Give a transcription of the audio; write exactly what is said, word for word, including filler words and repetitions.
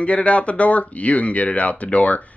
Get it out the door, you can get it out the door.